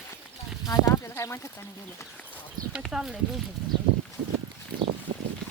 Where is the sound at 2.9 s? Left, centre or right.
Centre.